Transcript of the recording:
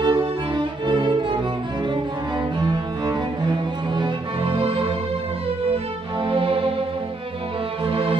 (no speech)